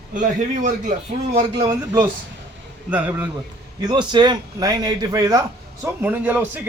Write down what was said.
இல்லை ஹெவி ஒர்க்கில், ஃபுல் ஒர்க்கில் வந்து ப்ளவுஸ். இந்தாங்க, எப்படி இருக்கு பாருங்க. இதுவும் சேம் 985 தான். ஸோ முடிஞ்ச அளவு சீக்கிரம்.